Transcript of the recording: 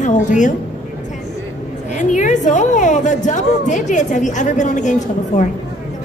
How old are you? 10. 10 years old, the double digits. Have you ever been on a game show before?